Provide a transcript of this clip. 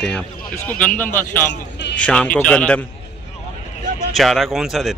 हैं आप? इसको गंदम बस शाम को। शाम को गंदम। चारा कौन सा देते?